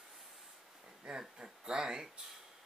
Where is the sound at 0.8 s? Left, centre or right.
Right.